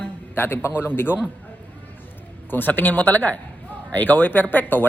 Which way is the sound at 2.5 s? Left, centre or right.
Left.